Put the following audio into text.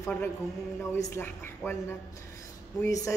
ويفرج همومنا ويصلح أحوالنا ويسعد.